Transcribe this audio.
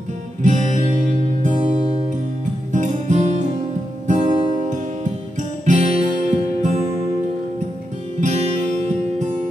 (no speech)